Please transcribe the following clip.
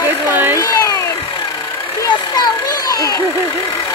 Good one. Weird. Feels so weird.